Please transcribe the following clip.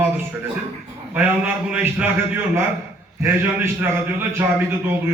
Da söyledim. Bayanlar buna iştirak ediyorlar. Heyecanlı iştirak ediyorlar. Camide dolduruyor.